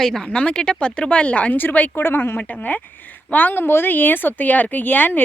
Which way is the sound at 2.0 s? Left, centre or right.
Left.